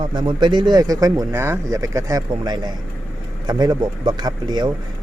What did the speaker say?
ๆนะหมุนไปเรื่อยๆค่อยๆหมุนนะ อย่าไปกระแทกพวงมาลัยแรง ทำให้ระบบบังคับเลี้ยว